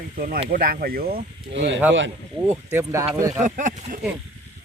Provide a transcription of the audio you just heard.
ตัวหน่อยก็ดังข่อยอยู่ นี่ครับโอ้เต็มดางเลยครับ